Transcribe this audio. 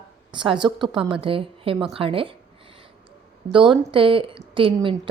साजूक तुपामध्ये हे मखाणे 2 ते 3 मिनटं.